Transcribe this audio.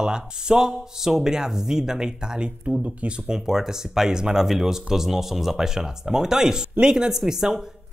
Só sobre a vida na Itália e tudo que isso comporta, esse país maravilhoso que todos nós somos apaixonados, tá bom? Então é isso. Link na descrição.